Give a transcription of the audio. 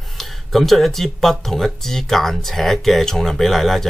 咁將一支筆同一支間尺嘅重量比例咧，就